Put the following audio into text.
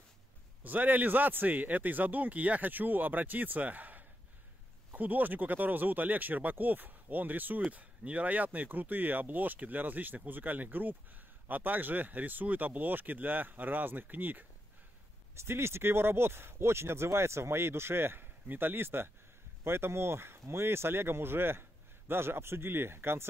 За реализацией этой задумки я хочу обратиться к художнику, которого зовут Олег Щербаков. Он рисует невероятные крутые обложки для различных музыкальных групп, а также рисует обложки для разных книг. Стилистика его работ очень отзывается в моей душе металлиста, поэтому мы с Олегом уже даже обсудили концепт.